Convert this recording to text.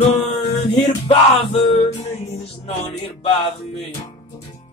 None here to bother me. There's no one here to bother me.